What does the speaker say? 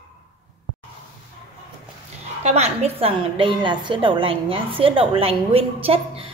Các bạn biết rằng đây là sữa đậu nành nhá, sữa đậu nành nguyên chất.